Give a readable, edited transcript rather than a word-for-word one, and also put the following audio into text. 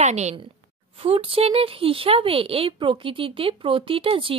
জানেন। ফুড চেনের হিসাবে এই প্রকৃতিতে প্রতিটা।